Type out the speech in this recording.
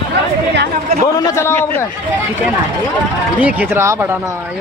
दोनों ने चलाओ अब। ये खींच रहा बड़ा ना।